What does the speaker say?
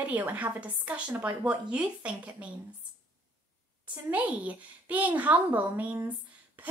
Video and have a discussion about what you think it means. To me, being humble means